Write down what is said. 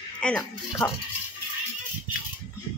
এই নাও, খাও।